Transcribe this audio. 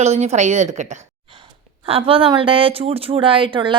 ഇനി ഫ്രൈ ചെയ്തെടുക്കട്ടെ. അപ്പോൾ നമ്മളുടെ ചൂടായിട്ടുള്ള